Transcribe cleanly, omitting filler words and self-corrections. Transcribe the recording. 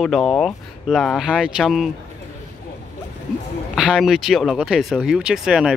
Đó là 220 triệu là có thể sở hữu chiếc xe này.